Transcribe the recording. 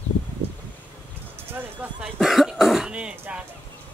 Koj xaiv ne cas.